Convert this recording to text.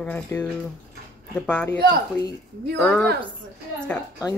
We're gonna do the body of complete herbs. It's got onion.